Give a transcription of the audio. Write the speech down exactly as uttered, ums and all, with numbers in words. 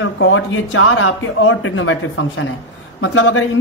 और कॉट, ये चार आपके और ट्रिग्नोमेट्रिक फंक्शन है। मतलब अगर इन।